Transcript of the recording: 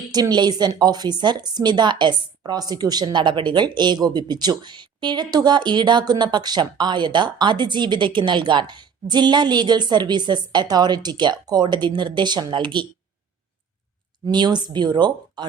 Victim liaison officer Smitha S prosecution നടപടികൾ ഏകോപിപ്പിച്ചു. പിഴത്തുക ഈടാക്കുന്ന പക്ഷം ആയത് അതിജീവിതയ്ക്ക് നൽകാൻ ജില്ലാ ലീഗൽ സർവീസസ് അതോറിറ്റിക്ക് കോടതി നിർദ്ദേശം നൽകി. News bureau.